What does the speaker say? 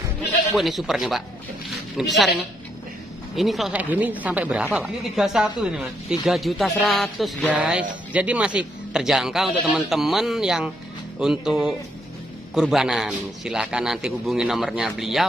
Wah, ini super nih, Pak. Ini besar ini. Ini kalau kayak gini sampai berapa, Pak? Ini 31 ini, Mas. 3.100.000, guys. Jadi masih terjangkau untuk teman-teman yang untuk kurbanan. Silahkan nanti hubungi nomornya beliau.